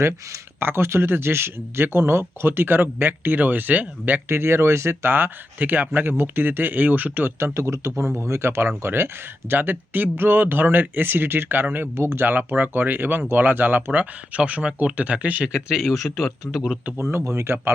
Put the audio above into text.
পাকস্থলীতে যে কোনো ক্ষতিকারক ব্যাকটেরিয়া রয়েছে তা থেকে আপনাকে মুক্তি দিতে এই ওষুধটি অত্যন্ত গুরুত্বপূর্ণ ভূমিকা পালন করে। যাদের তীব্র ধরনের অ্যাসিডিটির কারণে বুক জ্বালাপোড়া করে এবং গলা জ্বালাপোড়া সবসময় করতে থাকে, সেক্ষেত্রে এই ওষুধটি অত্যন্ত গুরুত্বপূর্ণ ভূমিকা পালন।